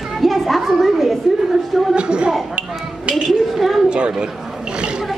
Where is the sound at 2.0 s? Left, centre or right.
Right.